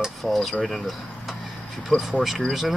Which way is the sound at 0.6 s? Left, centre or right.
Centre.